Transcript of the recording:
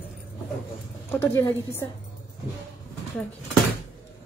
القطر ديال هذه في ساعة هاك.